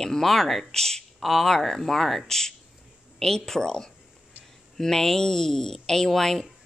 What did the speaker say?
March, R, March, April, May, A Y.